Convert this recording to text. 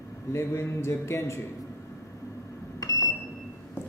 Leaving the country.